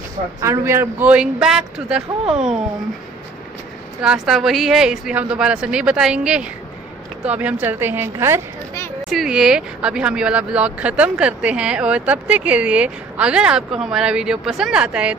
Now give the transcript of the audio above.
And we are going back to the home. रास्ता वही है, इसलिए हम दोबारा से नहीं बताएंगे। तो अभी हम चलते हैं घर, इसलिए अभी हम ये वाला ब्लॉग ख़त्म करते हैं। और तब तक के लिए अगर आपको हमारा वीडियो पसंद आता है।